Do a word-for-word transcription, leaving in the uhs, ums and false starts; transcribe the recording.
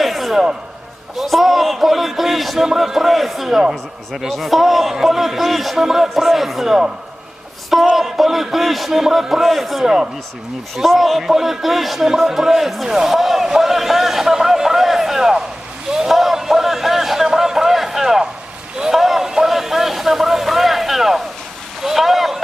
Стоп політичним репресіям! Заряджати. Стоп політичним репресіям! Стоп політичним репресіям! вісім нуль Стоп політичним репресіям! Стоп політичним репресіям! Стоп політичним репресіям! Стоп політичним репресіям! Стоп!